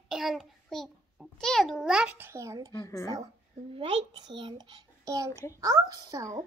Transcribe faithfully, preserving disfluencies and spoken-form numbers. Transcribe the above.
And we did left hand, Mm-hmm. so right hand, and also.